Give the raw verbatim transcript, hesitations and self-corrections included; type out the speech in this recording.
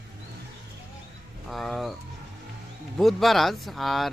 আহ, বুধবার আজ আর।